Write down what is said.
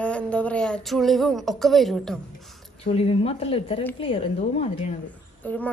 എന്താ പറയാ, ചുളിവും ഒക്കെ വരും കേട്ടോ. ചുളിവും മാത്രല്ല, ഒരു തരം ക്ലിയർ എന്തോ മാതിരിയാണത്. ഒരു.